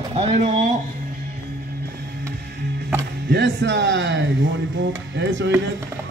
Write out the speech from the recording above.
Allez Laurent. Yes, I. Gros ollie front. Et sur les lunettes.